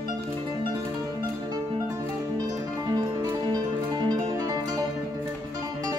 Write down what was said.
(no speech)